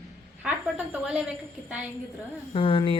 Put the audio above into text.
Hot button ತಗೊಲೇಬೇಕಾಕಿತ್ತ ಹೆಂಗಿದ್ರು. ಹಾಂ, ನೀ.